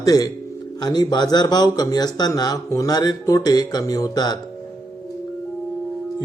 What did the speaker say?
आणि बाजारभाव कमी असताना होणारे तोटे कमी होतात.